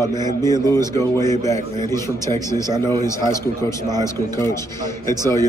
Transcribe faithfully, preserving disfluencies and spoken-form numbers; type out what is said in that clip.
Man, me and Lewis go way back, man. He's from Texas. I know his high school coach is my high school coach. And so, you